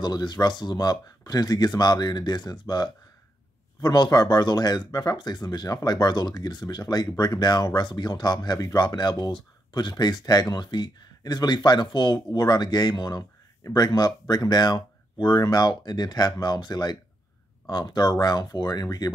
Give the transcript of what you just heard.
Barzola just wrestles him up, potentially gets him out of there in the distance. But for the most part, Barzola has, matter of fact, I would say submission. I feel like Barzola could get a submission. I feel like he could break him down, wrestle, be on top of him heavy, dropping elbows, pushing pace, tagging on his feet, and just really fighting a full well-rounded game on him and break him up, break him down, wear him out, and then tap him out and say like third round for Enrique.